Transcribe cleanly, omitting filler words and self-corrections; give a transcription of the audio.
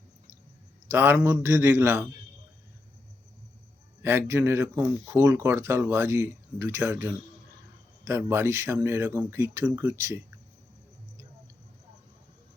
তার মধ্যে দেখলাম একজন এরকম খোল করতাল বাজিয়ে দু চারজন তার বাড়ির সামনে এরকম কীর্তন করছে।